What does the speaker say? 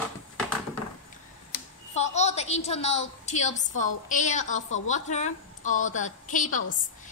For all the internal tubes for air or for water or the cables,